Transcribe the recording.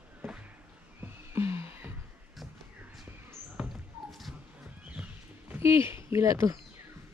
Ih, gila tuh.